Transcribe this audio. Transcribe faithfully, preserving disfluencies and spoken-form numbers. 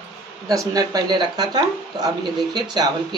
दस मिनट पहले रखा था। तो अब ये देखिए चावल की।